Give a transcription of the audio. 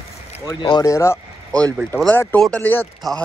और ये रहा ऑयल फिल्टर। मतलब यार टोटल ये था।